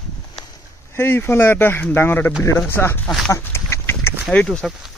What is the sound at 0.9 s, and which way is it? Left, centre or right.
Speech, left.